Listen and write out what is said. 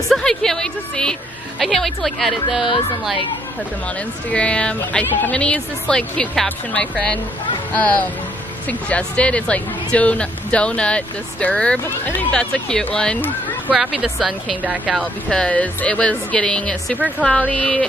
So I can't wait to see. I can't wait to like edit those and like put them on Instagram. I think I'm gonna use this like cute caption my friend suggested. It's like do not disturb. I think that's a cute one. We're happy the sun came back out because it was getting super cloudy.